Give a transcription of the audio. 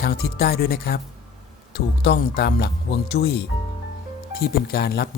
ทางทิศใต้ด้วยนะครับ ถูกต้องตามหลักฮวงจุ้ย ที่เป็นการรับ